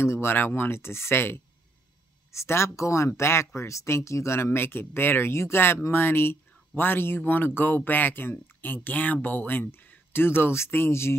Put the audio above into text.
What I wanted to say. Stop going backwards, think you're going to make it better. You got money. Why do you want to go back and gamble and do those things you